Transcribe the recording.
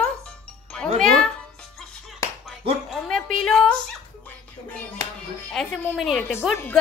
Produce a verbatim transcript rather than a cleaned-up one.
Omya. Good. Omya P low. ऐसे मुंह में नहीं रखते। गुड।